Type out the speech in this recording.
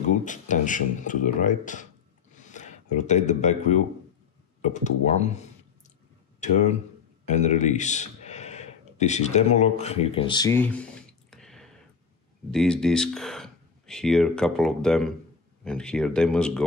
Good, tension to the right. Rotate the back wheel up to 1, turn and release. This is Demolock, you can see this disc here, a couple of them, and here they must go.